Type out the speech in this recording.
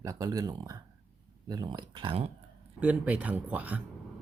แล้วก็เลื่อนลงมา เลื่อนลงมาอีกครั้ง เลื่อนไปทางขวา